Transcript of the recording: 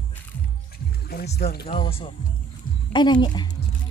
Kanis dan gawas oh. Ay nangi.